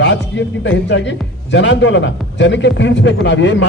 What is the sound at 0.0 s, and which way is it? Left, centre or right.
A man's voice, left.